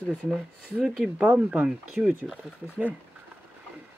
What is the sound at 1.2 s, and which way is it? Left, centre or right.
Speech, right.